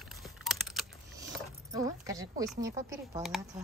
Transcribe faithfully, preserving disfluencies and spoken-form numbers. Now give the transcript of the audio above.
О, скажи, ось мне поперепало от вас.